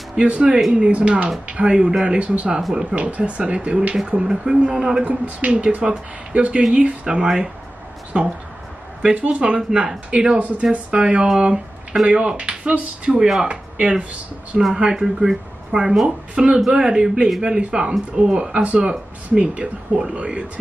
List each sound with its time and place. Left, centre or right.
0.2 s speech: right
2.1 s speech: right
5.0 s speech: right
7.2 s speech: centre; by 13.9 s right
14.8 s speech: centre